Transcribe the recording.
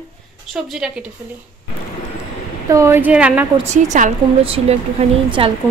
সবজিটা কেটে ফেলি। তো ওই যে রান্না করছি, চাল কুমড়ো ছিল একটুখানি, চাল।